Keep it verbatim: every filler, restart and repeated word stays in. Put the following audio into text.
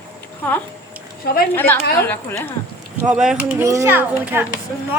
হ্যাঁ। সবাই মিলে খাও। খুলে, হ্যাঁ। সবাই এখন গরুর মতন খাইতেছে।